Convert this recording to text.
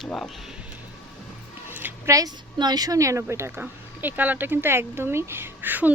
Wow, price 999 টাকা। এই কালারটা কিন্তু একদমই সুন্দর।